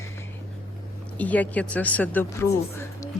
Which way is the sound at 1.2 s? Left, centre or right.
Centre.